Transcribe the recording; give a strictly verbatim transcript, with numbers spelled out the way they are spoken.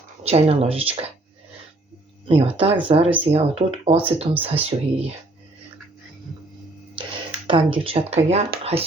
Чайна ложечка. І отак зараз я отут оцетом згасю її. Так, дівчатка, я гасю.